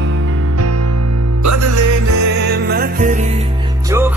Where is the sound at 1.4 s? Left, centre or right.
Right.